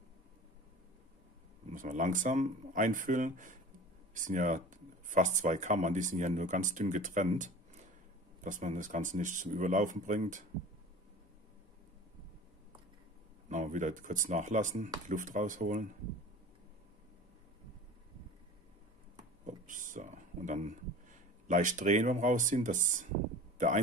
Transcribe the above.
Muss man langsam einfüllen. Es sind ja fast zwei Kammern, die sind ja nur ganz dünn getrennt, dass man das Ganze nicht zum Überlaufen bringt. Nochmal wieder kurz nachlassen, die Luft rausholen. Ups, so. Und dann leicht drehen beim Rausziehen, dass der